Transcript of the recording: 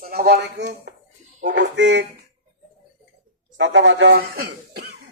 আসসালামু আলাইকুম। উপস্থিত শ্রদ্ধাভাজন।